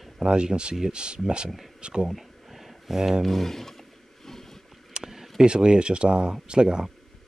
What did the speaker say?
And as you can see, it's missing, it's gone. Basically, it's just it's like a